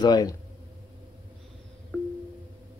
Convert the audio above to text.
Israel.